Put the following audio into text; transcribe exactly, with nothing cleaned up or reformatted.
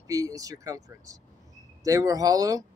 Feet in circumference. They were hollow.